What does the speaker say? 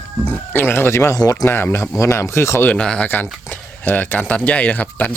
อย่างนั้นเราก็สิมาโหดน้ำนะครับโหดน้ำคือเขาเอิ่นว่าอาการ การตัดใยนะครับตัด